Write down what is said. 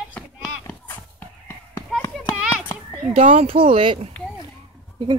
Touch your back. Touch your back. Don't pull it. You can.